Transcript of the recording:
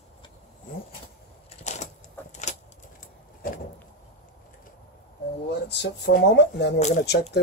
And we'll let it sit for a moment, and then we're going to check the